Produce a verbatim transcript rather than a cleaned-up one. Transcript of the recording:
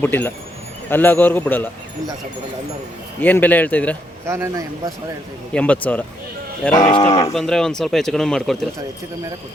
ಬಿಟ್ಟಿಲ್ಲ, ಅಲ್ಲಾಗೋವರೆಗೂ ಬಿಡಲ್ಲ. ಇಲ್ಲ ಸರ್, ಬಿಡಲ್ಲ ಎಲ್ಲರೂ. ಏನು ಬೆಲೆ ಹೇಳ್ತಾ ಇದ್ದೀರಾ? ಸರ್, ನಾನು ಎಂಬತ್ತು ಸಾವಿರ ಹೇಳ್ತಾ ಇದ್ದೀನಿ. ಎಂಬತ್ತು ಸಾವಿರ. ಯಾರಾದರೂ ಇಷ್ಟಪಟ್ಟು ಬಂದರೆ ಒಂದು ಸ್ವಲ್ಪ ಹೆಚ್ಚು ಕಡಿಮೆ ಮಾಡ್ಕೊಡ್ತೀರಾ? ಸರ್, ಹೆಚ್ಚು ಕಮ್ಮಿ.